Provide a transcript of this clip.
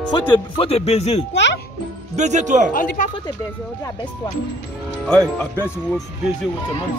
Faut te baiser. Quoi? Baiser-toi. On dit pas faut te baiser, on dit abaisse-toi. Ouais, abaisse ou baiser, c'est même.